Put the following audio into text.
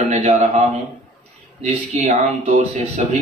करने जा रहा हूँ, जिसकी आम तौर से सभी।